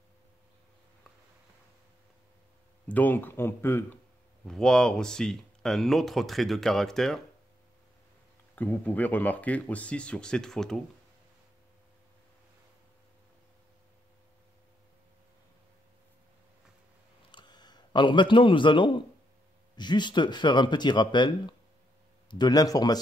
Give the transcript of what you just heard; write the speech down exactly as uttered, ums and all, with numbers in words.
Donc on peut voir aussi un autre trait de caractère que vous pouvez remarquer aussi sur cette photo. Alors maintenant, nous allons juste faire un petit rappel de l'information.